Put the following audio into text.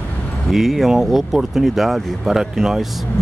E é uma oportunidade para que nós